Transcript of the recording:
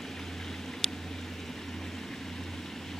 (no speech)